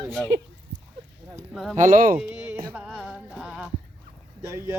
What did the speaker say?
Hello.